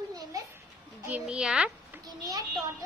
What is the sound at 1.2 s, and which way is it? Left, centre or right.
Speech, centre.